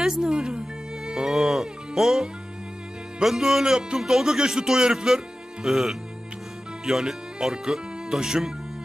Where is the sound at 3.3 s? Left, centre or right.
Centre.